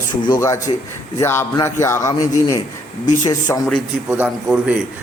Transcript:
সুযোগ আছে, যা আপনাকে আগামী দিনে বিশেষ সমৃদ্ধি প্রদান করবে।